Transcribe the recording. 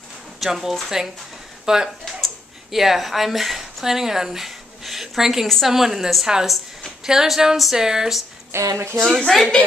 jumble thing. But yeah, I'm planning on pranking someone in this house. Taylor's downstairs and Michaela's right.